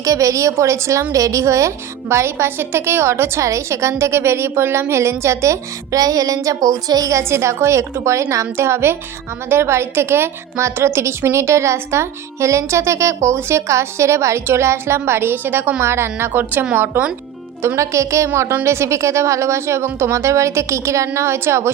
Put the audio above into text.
থেকে বেরিয়ে পড়েছিলাম রেডি হয়ে, বাড়ির পাশের থেকেই অটো ছাড়ে, সেখান থেকে বেরিয়ে পড়লাম হেলেঞ্চাতে। প্রায় হেলেঞ্চা পৌঁছেই গেছে, দেখো একটু পরে নামতে হবে। আমাদের বাড়ি থেকে মাত্র 30 মিনিটের রাস্তা। হেলেঞ্চা থেকে পৌঁছে কাজ সেরে বাড়ি চলে আসলাম। বাড়ি এসে দেখো মা রান্না করছে মটন। তোমরা কে কে মটন রেসিপি খেতে ভালোবাসো এবং তোমাদের বাড়িতে কী কী রান্না হয়েছে অবশ্যই।